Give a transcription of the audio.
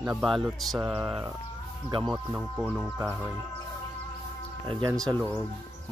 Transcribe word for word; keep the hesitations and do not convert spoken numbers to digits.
Nabalot sa gamot ng punong kahoy. Uh, Diyan sa loob.